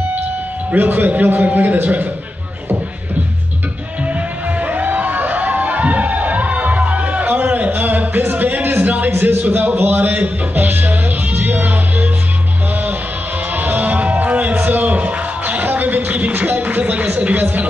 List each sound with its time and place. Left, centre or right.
0.7 s a man's voice: right
4.6 s music: right
9.5 s a sound: right
10.5 s music: right
13.6 s music: right
14.7 s a sound: right